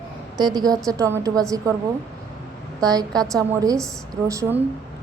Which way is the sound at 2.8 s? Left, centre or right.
Centre.